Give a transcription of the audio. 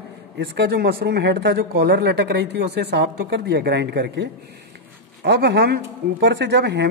इसका जो mushroom head था, जो कॉलर लटक रही थी, उसे साफ तो कर दिया ग्राइंड करके। अब हम ऊपर से जब।